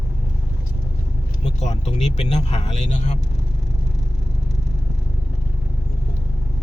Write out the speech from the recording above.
เมื่อก่อนตรงนี้เป็นหน้าผาเลยนะครับ โอ้โห